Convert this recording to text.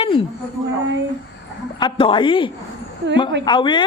น อาต่อย มาเอาวิ